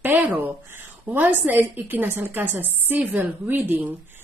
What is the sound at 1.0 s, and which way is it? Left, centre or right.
A woman's voice, right.